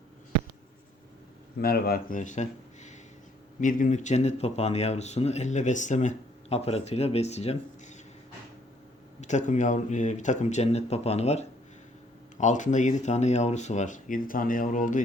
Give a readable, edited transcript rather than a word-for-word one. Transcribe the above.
Merhaba arkadaşlar. Bir günlük cennet papağanı yavrusunu elle besleme aparatıyla besleyeceğim. Bir takım cennet papağanı var. Altında 7 tane yavrusu var. 7 tane yavru olduğu